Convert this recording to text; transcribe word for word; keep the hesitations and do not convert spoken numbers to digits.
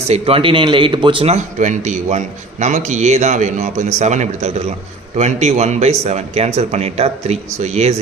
Twenty நைனில் eight போச்சுன்னா twenty one. நமக்கு ஏ தான் வேணும். அப்போ இந்த செவன் இப்படி தள்ளிடலாம். Twenty one by seven cancel பண்ணிட்டா three. So A.